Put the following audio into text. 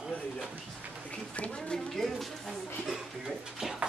I keep pinching me again. You ready?